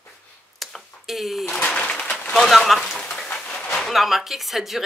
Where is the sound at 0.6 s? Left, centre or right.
Centre.